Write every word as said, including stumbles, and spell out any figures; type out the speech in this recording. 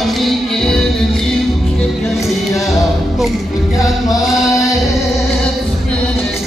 Me in and you kicking me out. You got my head spinning.